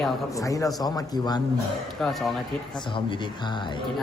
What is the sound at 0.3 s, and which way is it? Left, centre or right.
A man's voice, centre.